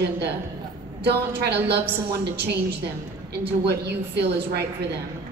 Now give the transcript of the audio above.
Agenda. Don't try to love someone to change them into what you feel is right for them.